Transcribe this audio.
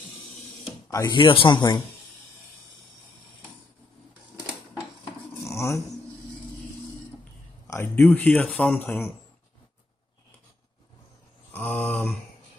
I hear something. Alright. I do hear something.